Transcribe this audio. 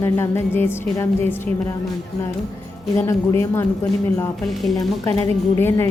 అందరు జై శ్రీరామ్ జై శ్రీరామ్ అంటున్నారు. ఏదైనా గుడేమో అనుకొని మేము లోపలికి వెళ్ళాము, కానీ అది గుడేనండి.